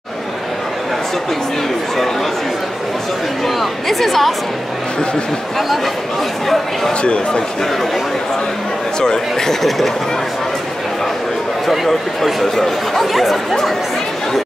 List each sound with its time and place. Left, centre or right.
3.4 s speech: centre
6.9 s speech: left
9.0 s speech: centre
9.6 s speech: centre
11.6 s speech: centre